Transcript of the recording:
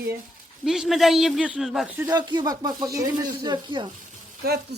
Pişmeden yiyebiliyorsunuz. Bak sütü akıyor, bak bak bak, elime sütü akıyor. Katkı.